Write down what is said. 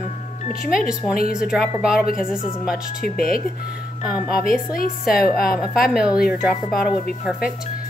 But you may just want to use a dropper bottle because this is much too big, obviously. So a 5 milliliter dropper bottle would be perfect.